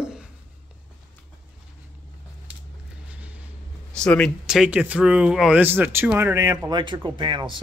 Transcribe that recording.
So let me take you through. Oh, this is a 200 amp electrical panel.